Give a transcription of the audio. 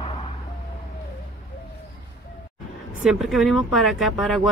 Siempre que venimos para acá, para